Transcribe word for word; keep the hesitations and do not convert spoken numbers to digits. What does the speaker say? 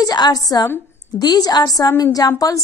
These are some these are some examples.